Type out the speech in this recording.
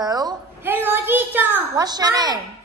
Hello. Hello, teacher. What's your name?